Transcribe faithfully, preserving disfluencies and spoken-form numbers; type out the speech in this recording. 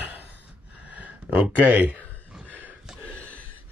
Okay.